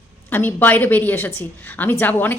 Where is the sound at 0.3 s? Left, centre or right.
Left.